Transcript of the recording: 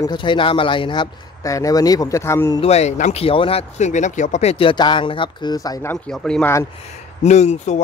เขาใช้น้ำอะไรนะครับ แต่ในวันนี้ผมจะทำด้วยน้ำเขียวนะฮะซึ่งเป็นน้ำเขียวประเภทเจือจางนะครับ คือใส่น้ำเขียวปริมาณ1 ส่วน